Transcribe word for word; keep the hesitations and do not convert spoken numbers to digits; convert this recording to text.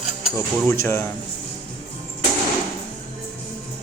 Що поруча.